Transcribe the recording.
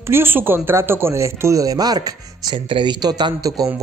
Cumplió su contrato con el estudio de Mark, se entrevistó tanto con